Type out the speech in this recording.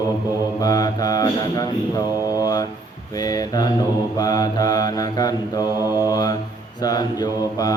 Rūpūpādānakkhandho, vedanūpādānakkhandho, saññūpādānakkhandho,